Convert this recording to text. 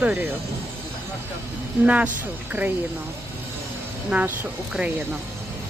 Історію, нашу країну, нашу Україну.